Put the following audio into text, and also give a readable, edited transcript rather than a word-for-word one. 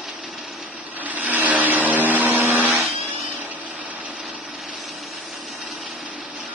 (no speech)